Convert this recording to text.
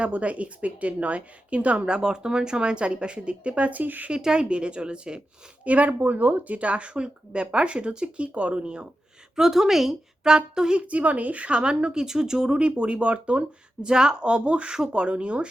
বোধহয় এক্সপেক্টেড নয়, কিন্তু আমরা বর্তমান সময়ে চারিপাশে দেখতে পাচ্ছি সেটাই বেড়ে চলেছে। এবার বলবো যেটা আসল ব্যাপার, সেটা হচ্ছে কি করণীয়। প্রথমেই প্রাত্যহিক জীবনে সামান্য কিছু জরুরি পরিবর্তন যা অবশ্য করণীয়।